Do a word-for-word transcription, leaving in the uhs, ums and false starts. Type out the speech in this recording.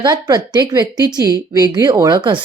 जगात प्रत्येक व्यक्तीची वेगळी ओळख असते.